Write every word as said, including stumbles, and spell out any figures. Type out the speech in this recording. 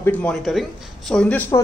Heartbeat monitoring. So in this project